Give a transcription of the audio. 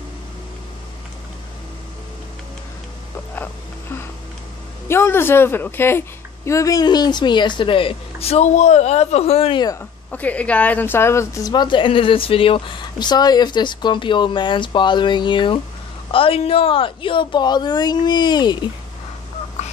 You don't deserve it, okay? You were being mean to me yesterday. So what? I have a hernia. Okay, guys, I'm sorry. This is about the end of this video. I'm sorry if this grumpy old man's bothering you. I'm not. You're bothering me.